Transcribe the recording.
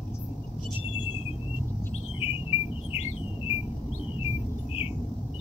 (no speech)